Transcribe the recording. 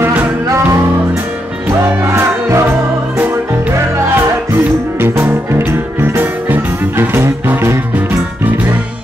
My Lord, oh my Lord, what shall I do?